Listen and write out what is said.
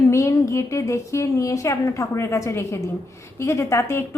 Main গেটে দেখিয়ে নিয়ে এসে আপনার ঠাকুরের কাছে রেখে দিন, ঠিক আছে? তাতে একটু।